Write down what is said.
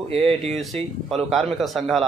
AITUC పలు కార్మిక సంఘాల.